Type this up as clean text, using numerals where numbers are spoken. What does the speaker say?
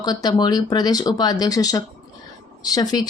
शौकत तंबोळी, प्रदेश उपाध्यक्ष शफीक.